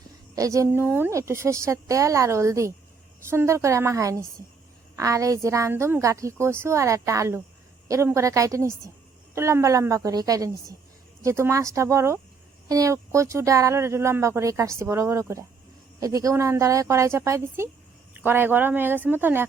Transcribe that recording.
এই যে নুন, একটু সর্ষের তেল আর হলদি সুন্দর করে মাখায় নিছি। আর এই যে রান্ধুম গাঠি কচু আর একটা আলু এরকম করে কাইটে নিছি, একটু লম্বা লম্বা করে কাইটে নিছি। যেহেতু মাছটা বড়, এখানে কচুটা আর আলুটা একটু লম্বা করে কাটছি, বড় বড় করে। এদিকে উনান দাঁড়ায় কড়াই চাপাই দিছি, কড়াই গরম হয়ে গেছে মতন। এক